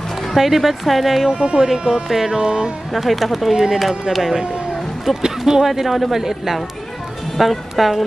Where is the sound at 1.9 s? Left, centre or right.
Centre.